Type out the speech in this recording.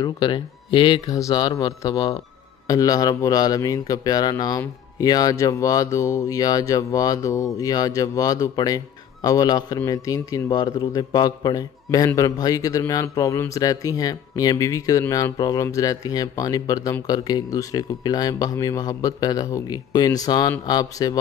शुरू करें। 1000 मरतबा अल्लाह रब्बुल आलमीन का प्यारा नाम या जवादो या जवादो या जवादो पढ़ें। अव्वल आखिर में 3-3 बार दरूद पाक पढ़ें। बहन पर भाई के दरमियान प्रॉब्लम्स रहती हैं, मियाँ बीवी के दरमियान प्रॉब्लम्स रहती हैं, पानी पर दम करके एक दूसरे को पिलाएं, बाहमी मोहब्बत पैदा होगी। कोई इंसान आपसे।